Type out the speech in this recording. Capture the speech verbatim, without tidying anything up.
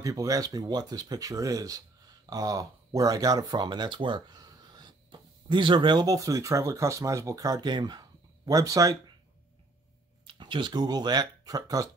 People have asked me what this picture is, uh, where I got it from, and that's where. These are available through the Traveler Customizable Card Game website. Just Google that,